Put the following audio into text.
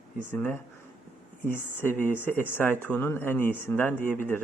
İzine iz seviyesi SI2'nun en iyisinden diyebilirim.